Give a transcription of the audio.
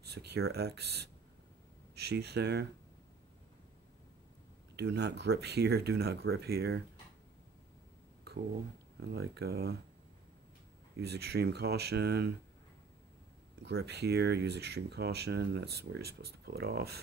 SecureX sheath there. Do not grip here, do not grip here. Cool. I like use extreme caution. Grip here, use extreme caution. That's where you're supposed to pull it off.